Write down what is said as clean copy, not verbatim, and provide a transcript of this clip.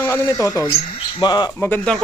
Ano nito, tol? Magandang.